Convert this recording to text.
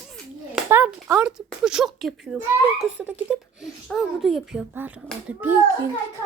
Ben artık bu çok yapıyor. Futbol kursuna gidip ama bunu yapıyor. Ben orada bir gün.